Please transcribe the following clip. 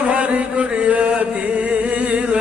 ভারী করিয়া দিল।